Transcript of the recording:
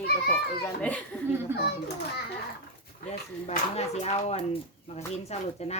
กระเพาะคือกันเลย นี่ก็พอ เดี๋ยวสิบาดเมื่อสิเอาอันมากระทินสลุจนา